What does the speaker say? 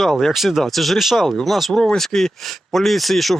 Як завжди, це ж рішали. У нас в Ровенській поліції, що.